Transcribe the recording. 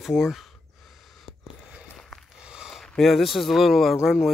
Yeah, this is the little runway.